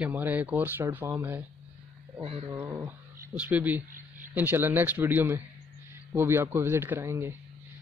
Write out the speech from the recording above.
हमारा एक और स्टड फार्म है और उस पर भी इंशाल्लाह नेक्स्ट वीडियो में वो भी आपको विज़िट कराएंगे।